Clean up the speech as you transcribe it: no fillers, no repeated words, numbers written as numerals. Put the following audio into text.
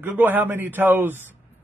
Google how many toes.